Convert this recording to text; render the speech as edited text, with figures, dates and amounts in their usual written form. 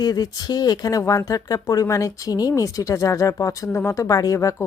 দিয়ে দিচ্ছি এখানে 1/3 কাপ পরিমাণে চিনি। মিষ্টিটা যার যার পছন্দ মতো বাড়িয়ে বা